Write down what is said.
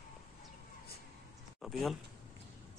طب يلا.